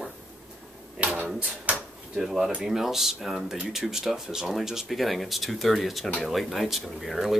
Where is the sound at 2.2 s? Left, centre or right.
Centre.